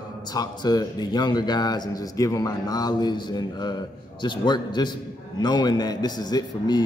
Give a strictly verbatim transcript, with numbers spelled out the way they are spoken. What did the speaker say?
Talk to the younger guys and just give them my knowledge and uh, just work, just knowing that this is it for me.